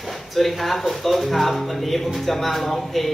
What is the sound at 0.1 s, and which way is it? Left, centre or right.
Speech, centre.